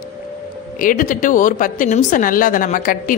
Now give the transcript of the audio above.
எடுத்துட்டு ஒரு 10 நிமிஷம் நல்லா அதை நம்ம கட்டி